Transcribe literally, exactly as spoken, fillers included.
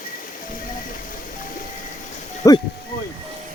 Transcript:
Uy!